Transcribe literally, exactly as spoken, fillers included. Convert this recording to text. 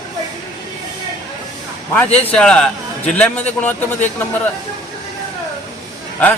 माझी शाळा जिल्ह्यामध्ये गुणवत्तेमध्ये एक नंबर आहे. हा.